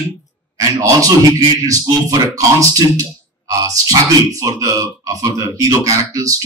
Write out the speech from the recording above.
And also he created scope for a constant struggle for the hero characters.